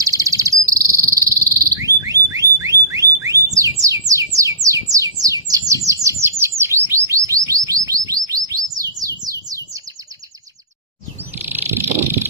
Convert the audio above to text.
(no speech)